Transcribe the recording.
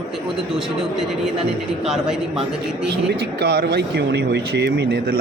تے اوہدے دوشی دے اتے جیہڑی ایہناں نے جیہڑی کارروائی دی منگ کیتی سی۔ سمت جی، کارروائی کیوں نہیں ہوئی 6 مہینے تے؟